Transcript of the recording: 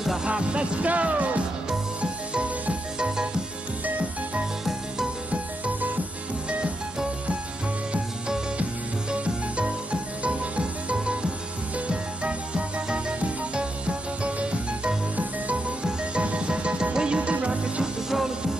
The hop, let's go! Well, you can rock it, you can roll it, you